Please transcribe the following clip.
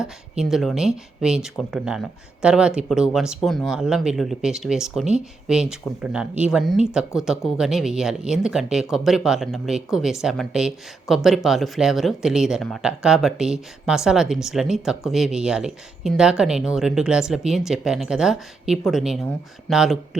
ఇందులోనే వేయించుకుంటున్నాను. తర్వాత ఇప్పుడు 1 స్పూన్ అల్లం వెల్లుల్లి పేస్ట్ వేసుకొని వేయించుకుంటున్నాను. ఇవన్నీ తక్కువ తక్కువగానే వేయాలి, ఎందుకంటే కొబ్బరి పాలన్నంలో ఎక్కువ వేసామంటే కొబ్బరి పాలు ఫ్లేవరు తెలియదనమాట. కాబట్టి మసాలా దినుసులన్నీ తక్కువే వేయాలి. ఇందాక నేను 2 గ్లాసుల బియ్యం చెప్పాను కదా, ఇప్పుడు నేను 4